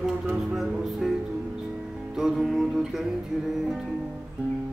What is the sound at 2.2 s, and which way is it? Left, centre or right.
Speech, centre.